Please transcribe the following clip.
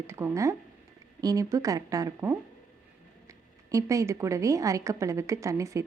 சேர்த்துக்கோங்க. இனிப்பு கரெக்டாக இருக்கும். இப்போ இது கூடவே அரைக்கப்பளவுக்கு தண்ணி சேர்த்து.